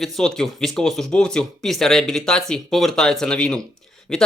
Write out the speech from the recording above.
Відсотків військовослужбовців після реабілітації повертаються на війну.